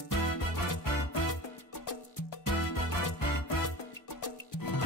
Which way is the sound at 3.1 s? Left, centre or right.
Left.